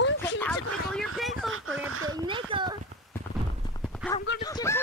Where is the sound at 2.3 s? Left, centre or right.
Right.